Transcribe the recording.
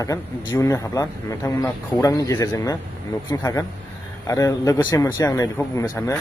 हागोन, दिहुननो हाब्ला नोंथांमोना खौरांनि गेजेरजोंनो नुफिनखागोन। आरो लोगोसे मोनसे आं नैबेखौ बुंनो सानो।